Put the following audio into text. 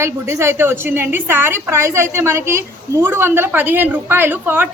Buddies అయితే వచ్చిందండి. Sari price అయితే మనకి 315 రూపాయలు.